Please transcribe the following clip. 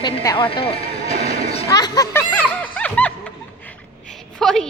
เป็นแต่ออโต้ 4.